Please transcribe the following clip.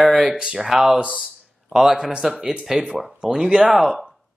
Barracks, your house, all that kind of stuff, it's paid for. But when you get out,